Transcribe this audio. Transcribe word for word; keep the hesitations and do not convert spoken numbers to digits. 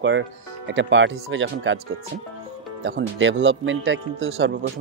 করার একটা পার্ট হিসেবে যখন কাজ করছেন, তখন ডেভেলপমেন্টটা কিন্তু সর্বপ্রথম।